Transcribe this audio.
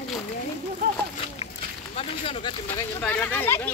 Matu kutja nokatemba kandje mba ri.